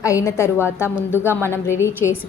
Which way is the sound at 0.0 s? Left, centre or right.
Centre.